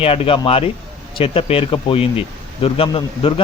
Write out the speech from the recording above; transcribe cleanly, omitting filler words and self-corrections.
యార్డ్గా మారి చెత్త పేరుకుపోయింది. దుర్గంధం.